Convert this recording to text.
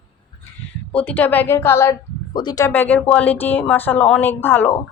প্রতিটা ব্যাগের কালার, প্রতিটা ব্যাগের কোয়ালিটি মাশাআল্লাহ অনেক ভালো।